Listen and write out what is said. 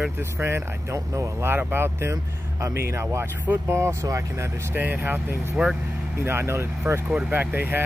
Panthers fan. I don't know a lot about them. I mean, I watch football so I can understand how things work. You know, I know that the first quarterback they had